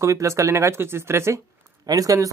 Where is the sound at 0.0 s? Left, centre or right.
Right.